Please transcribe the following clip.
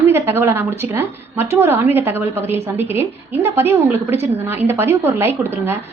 ஆன்மீக தகவலை நான் முடிச்சுக்கிறேன். மற்றும் ஒரு ஆன்மீக தகவல் பகுதியில் சந்திக்கிறேன். இந்த பதிவு உங்களுக்கு பிடிச்சிருந்ததுன்னா இந்த பதிவுக்கு ஒரு லைக் கொடுத்துருங்க.